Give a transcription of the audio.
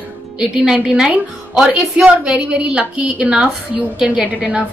1899, or if you are very very lucky enough, you can get it in a